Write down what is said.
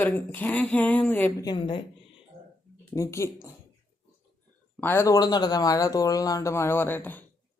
ഹേ ഹേ എന്ന് കേൾപ്പിക്കുന്നുണ്ട്. നിക്കി മഴ തൂളുന്നുണ്ടോ? മഴ തൂളുന്നുണ്ട്. മഴ കുറയട്ടെ.